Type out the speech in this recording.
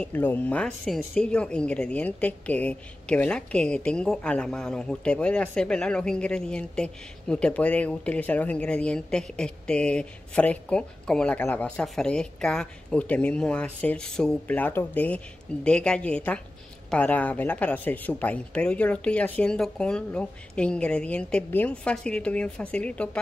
Lo más sencillo ingredientes que, ¿verdad?, que tengo a la mano. Usted puede hacer, ¿verdad?, los ingredientes. Usted puede utilizar los ingredientes frescos, como la calabaza fresca. Usted mismo hacer su plato de galletas para, ¿verdad?, para hacer su pie. Pero yo lo estoy haciendo con los ingredientes bien facilito, bien facilito.